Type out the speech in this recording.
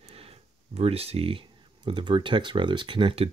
vertice, or the vertex rather, is connected